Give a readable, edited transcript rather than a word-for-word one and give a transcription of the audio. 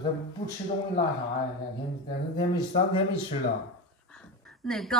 他不吃东西拉啥呀？两天没，三天没吃了。那刚。